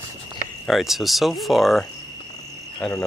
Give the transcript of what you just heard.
All right, so far, I don't know.